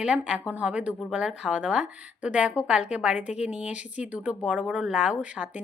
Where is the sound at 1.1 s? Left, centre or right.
Centre.